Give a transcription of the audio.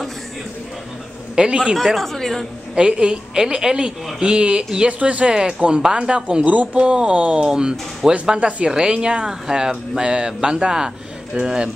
Eli Quintero. Estados Unidos. Eli, ¿y esto es con banda, con grupo, o es banda sierreña, banda?